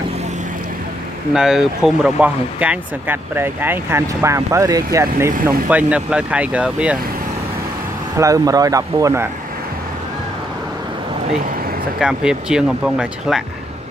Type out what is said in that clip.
នៅភូមិរបស់អង្កាញ់ សង្កាត់ព្រែកឯង ខណ្ឌច្បារអំពៅ រាជធានីភ្នំពេញ នៅផ្លូវ Tiger Beer ផ្លូវ114បាទ។ នេះសកម្មភាពជាងកំពុងតែឆ្លាក់។